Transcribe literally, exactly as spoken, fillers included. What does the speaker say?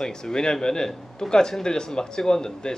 있어요. 왜냐면은 똑같이 흔들려서 막 찍었는데.